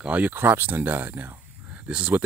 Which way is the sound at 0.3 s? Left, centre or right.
Right.